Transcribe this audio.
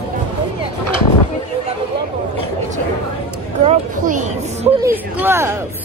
Girl, please. Who needs gloves?